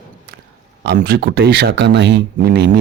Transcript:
आमची कुठेही शाखा नाही. मी नेहमी.